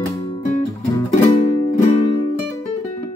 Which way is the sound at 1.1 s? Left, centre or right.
Left.